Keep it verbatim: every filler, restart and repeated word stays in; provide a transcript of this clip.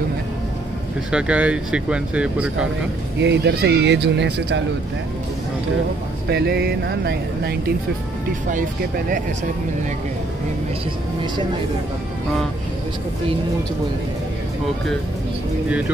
इसका क्या है सीक्वेंस है ये पूरे कार का? ये इधर से ये जूने से चालू होता है। तो पहले ये ना nineteen fifty five के पहले ऐसा मिलने के ये मेशन है इधर का। हाँ, इसको तीन मूछ बोलते हैं। ओके, ये जो।